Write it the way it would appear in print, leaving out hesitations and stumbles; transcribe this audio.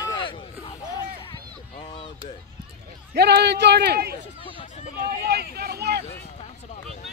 All day. Get on it, Jordan!